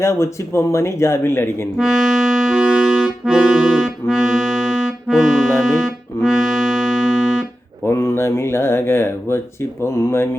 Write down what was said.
వచ్చి పొమ్మని జాబిల్లి అడిగింది. పున్నమిలాగా వచ్చి పొమ్మని.